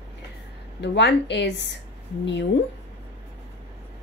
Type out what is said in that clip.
The one is new.